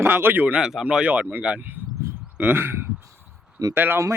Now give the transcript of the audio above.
มาก็อยู่นะ300ยอดเหมือนกัน แต่เราไม่